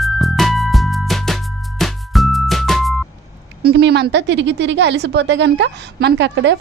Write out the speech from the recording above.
ఇంక మేమంతా తిరిగి తిరిగి అలసిపోతే కనుక మనకు అక్కడే.